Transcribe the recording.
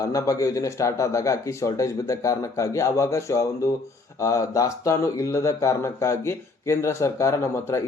ಅನ್ನಭಾಗ್ಯ ಯೋಜನೆ ಸ್ಟಾರ್ಟ್ ಆದಾಗ ಅಕ್ಕಿ ಶಾರ್ಟೇಜ್ ಬಿದ್ದ ಕಾರಣಕ್ಕಾಗಿ ಅವಾಗ ಒಂದು ದಾಸ್ತಾನು ಇಲ್ಲದ ಕಾರಣಕ್ಕಾಗಿ ಕೇಂದ್ರ ಸರ್ಕಾರ ನಮ್ಮ ಹತ್ರ.